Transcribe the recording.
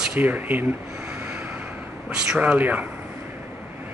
Here in Australia.